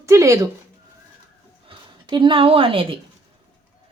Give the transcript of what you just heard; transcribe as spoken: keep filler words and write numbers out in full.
లేదు తిన్నాము అనేది.